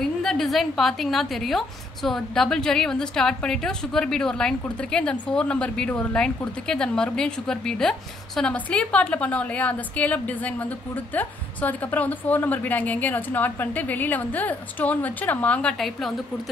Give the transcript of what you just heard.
இந்த டிசைன் பார்த்தீங்கன்னா தெரியும். ஸோ டபுள் ஜரி வந்து ஸ்டார்ட் பண்ணிட்டு சுகர் பீடு ஒரு லைன் கொடுத்துருக்கேன், தென் 4 நம்பர் பீடு ஒரு லைன் கொடுத்துருக்கேன், தென் மறுபடியும் sugar bead. So நம்ம ஸ்லீவ் பார்ட்டில் பண்ணோம் இல்லையா, அந்த ஸ்கேல் அப் டிசைன் வந்து கொடுத்து, ஸோ அதுக்கப்புறம் வந்து 4 நம்பர் பீடு அங்கே எங்கேயும் வச்சு நாட் பண்ணிட்டு வெளியில் வந்து ஸ்டோன் வச்சு நான் மாங்காய் டைப்பில் வந்து கொடுத்து.